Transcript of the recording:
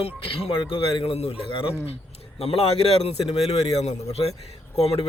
വഴക്കോ കാര്യങ്ങളൊന്നുമില്ല. കാരണം നമ്മളാഗ്രഹമായിരുന്നു സിനിമയിൽ വരിക എന്നുള്ളത്. പക്ഷേ കോമഡി.